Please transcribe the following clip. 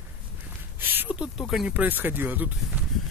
Что тут только не происходило. Тут.